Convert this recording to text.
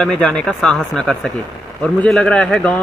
में जाने का साहस न कर सके। और मुझे लग रहा है गांव।